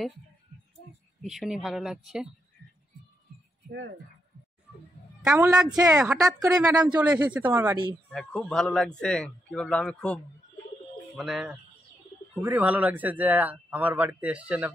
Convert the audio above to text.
ভীষণই ভালো লাগছে। কেমন লাগছে হঠাৎ করে ম্যাডাম চলে এসেছে তোমার বাড়ি? হ্যাঁ, খুব ভালো লাগছে। কি বলবো, আমি খুব মানে খুবই ভালো লাগছে যে আমার বাড়িতে এসেছেন।